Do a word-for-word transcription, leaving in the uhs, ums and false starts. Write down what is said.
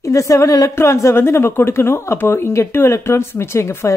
இந்த செவன் எலக்ட்ரான்ஸை வந்து நம்ம கொடுக்கணும். அப்போது இங்கே டூ எலக்ட்ரான்ஸ், மிச்சம் இங்கே ஃபைவ்.